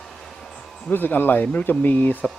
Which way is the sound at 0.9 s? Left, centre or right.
Left.